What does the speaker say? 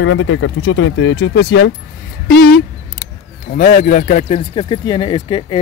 Grande que el cartucho 38 especial. Y una de las características que tiene es que